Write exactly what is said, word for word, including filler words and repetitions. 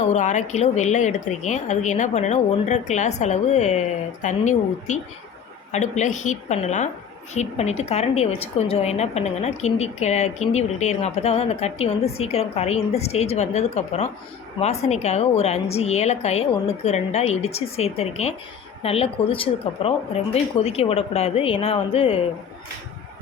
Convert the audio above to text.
ஒரு அரை கிலோ வெல்லம் எடுத்திருக்கேன். அதுக்கு என்ன பண்ணேன்னா, ஒன்றரை கிளாஸ் அளவு தண்ணி ஊற்றி அடுப்பில் ஹீட் பண்ணலாம். ஹீட் பண்ணிவிட்டு கரண்டியை வச்சு கொஞ்சம் என்ன பண்ணுங்கன்னா கிண்டி கிண்டி விட்டுக்கிட்டே இருங்க. அப்போ தான் வந்து அந்த கட்டி வந்து சீக்கிரம் கரையும். இந்த ஸ்டேஜ் வந்ததுக்கப்புறம் வாசனைக்காக ஒரு அஞ்சு ஏலக்காயை ஒன்றுக்கு ரெண்டாக இடித்து சேர்த்துருக்கேன். நல்லா கொதிச்சதுக்கப்புறம் ரொம்பவும் கொதிக்க விடக்கூடாது. ஏன்னா வந்து.